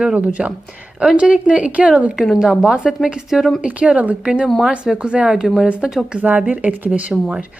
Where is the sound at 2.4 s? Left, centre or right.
Centre.